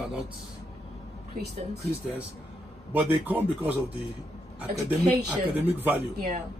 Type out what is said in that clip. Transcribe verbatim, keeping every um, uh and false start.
Are not Christians. Christians, but they come because of the academic Education. Academic value. Yeah.